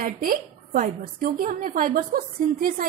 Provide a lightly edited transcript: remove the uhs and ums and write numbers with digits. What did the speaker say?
Fibres, क्योंकि हमने fibres को सिंथेसाइज।